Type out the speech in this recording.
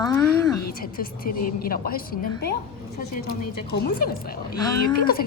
이 제트스트림이라고 할 수 있는데요. 사실 저는 이제 검은색을 써요. 이 핑크색.